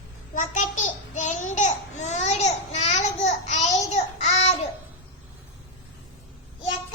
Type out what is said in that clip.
1, 2, 3, 4, 5, 6.